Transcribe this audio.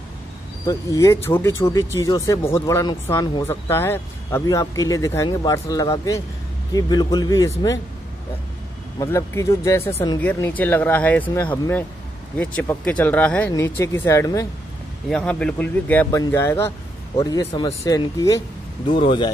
तो ये छोटी छोटी चीज़ों से बहुत बड़ा नुकसान हो सकता है। अभी आपके लिए दिखाएंगे बार्शल लगा के कि बिल्कुल भी इसमें मतलब कि जो जैसे सनगियर नीचे लग रहा है, इसमें हब में ये चिपक के चल रहा है, नीचे की साइड में यहाँ बिल्कुल भी गैप बन जाएगा और ये समस्या इनकी ये दूर हो जाएगी।